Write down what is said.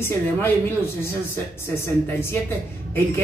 De mayo de 1867, en que